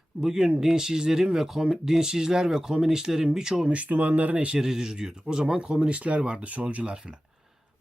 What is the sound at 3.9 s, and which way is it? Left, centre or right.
Speech, right.